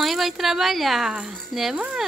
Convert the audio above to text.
Mãe vai trabalhar, né, mãe?